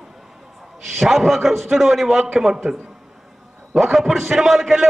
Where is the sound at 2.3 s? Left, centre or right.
Centre.